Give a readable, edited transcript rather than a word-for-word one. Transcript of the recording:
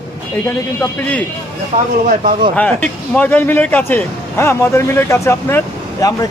এখানে কিন্তু আপনি পাগল ভাই, পাগল। হ্যাঁ, ঠিক ময়দান মিলের কাছে। হ্যাঁ, ময়দান মিলের কাছে আপনার আমরা।